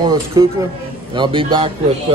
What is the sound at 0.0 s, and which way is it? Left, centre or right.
Speech, centre.